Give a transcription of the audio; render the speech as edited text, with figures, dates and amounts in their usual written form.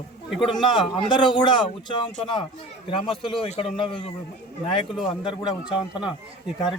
ఇక్కడున్న అందరూ కూడా ఉత్సాహంతోన గ్రామస్తులు, ఇక్కడ ఉన్న నాయకులు అందరూ కూడా ఉత్సాహంతోన ఈ కార్యక్రమం.